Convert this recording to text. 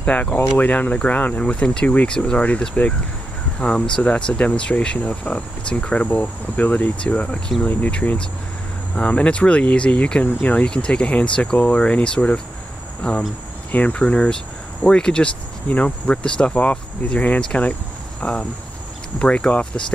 Back all the way down to the ground, and within 2 weeks it was already this big. So that's a demonstration of its incredible ability to accumulate nutrients. And it's really easy. You can, you know, you can take a hand sickle or any sort of hand pruners, or you could just, you know, rip the stuff off with your hands, kind of break off the